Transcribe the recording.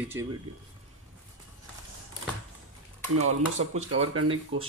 लीजिए वीडियो। मैं ऑलमोस्ट सब कुछ कवर करने की कोशिश।